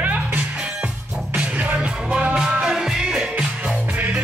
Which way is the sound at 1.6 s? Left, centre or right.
Right.